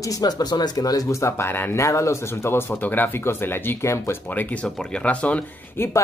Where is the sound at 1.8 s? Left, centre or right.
Left.